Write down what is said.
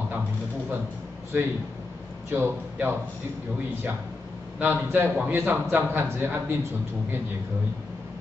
档名的部分，所以就要留意一下。那你在网页上这样看，直接按另存图片也可以。